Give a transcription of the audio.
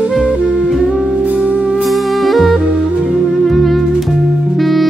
(no speech)